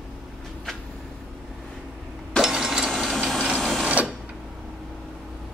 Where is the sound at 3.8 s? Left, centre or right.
Right.